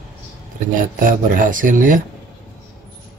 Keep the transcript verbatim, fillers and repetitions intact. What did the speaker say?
Ternyata berhasil ya.